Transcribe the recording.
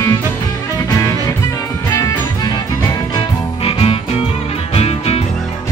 (no speech)